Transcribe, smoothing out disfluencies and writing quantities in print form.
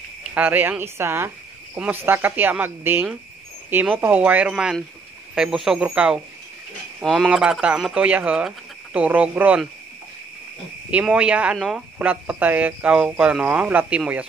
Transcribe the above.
Ari ang isa, kumusta ka, Tiya Magding? Imo pahuway ruman. Kay busog ro kaw. O, mga bata mo to ya, ho. Turog ron. Imo ya, ano, hulat pa tayo kaw, ano, hulat imo ya.